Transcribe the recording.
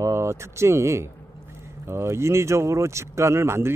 특징이 인위적으로 직관을 만들기.